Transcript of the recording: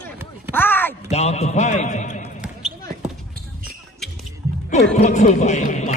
5. Down to 5. Good for two by.